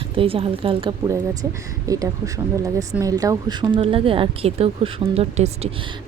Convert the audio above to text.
তো এই যে হালকা হালকা পুড়ে গেছে, এটা খুব সুন্দর লাগে, স্মেলটাও খুব সুন্দর লাগে আর খেতেও খুব সুন্দর টেস্টি।